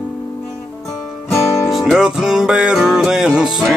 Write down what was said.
There's nothing better than a